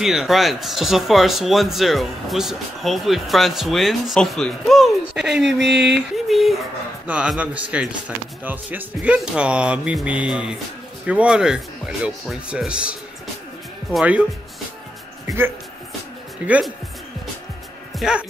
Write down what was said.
France. So far it's 1-0. Hopefully France wins. Hopefully. Woo! Hey Mimi. Mimi. No, I'm not gonna scare you this time. That was yesterday. You good? Aw, Mimi. Your water. My little princess. How are you? You good? You good? Yeah.